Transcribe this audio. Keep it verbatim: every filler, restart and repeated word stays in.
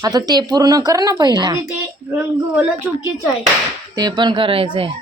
आता ते पूर्ण कर ना पहिला. आणि ते रंगवाला चुकीचं आहे. ते पण करायचंय.